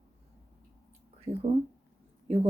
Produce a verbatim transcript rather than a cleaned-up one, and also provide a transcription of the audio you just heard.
그리고 요거.